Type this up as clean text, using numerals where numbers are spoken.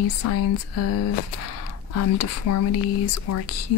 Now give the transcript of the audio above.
Signs of deformities or